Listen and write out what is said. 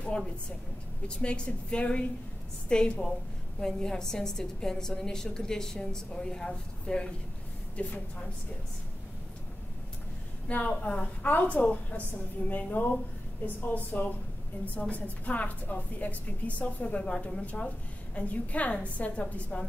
Orbit segment, which makes it very stable when you have sensitive dependence on initial conditions or you have very different time scales. Now, Auto, as some of you may know, is also in some sense part of the XPP software by Bart Dormentrout, and you can set up these boundary